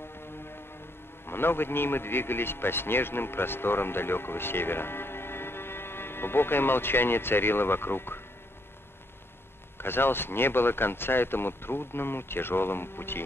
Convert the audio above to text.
Много дней мы двигались по снежным просторам далекого севера. Глубокое молчание царило вокруг. Казалось, не было конца этому трудному, тяжелому пути.